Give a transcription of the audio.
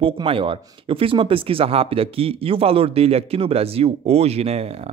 pouco maior. Eu fiz uma pesquisa rápida aqui e o valor dele aqui no Brasil, hoje, né,